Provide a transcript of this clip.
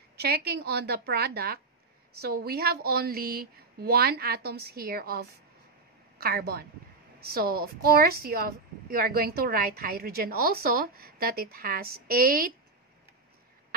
Checking on the product, so we have only one atoms here of carbon. So of course, you are going to write hydrogen also, that it has 8.